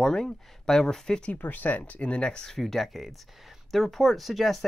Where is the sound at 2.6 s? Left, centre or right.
Centre.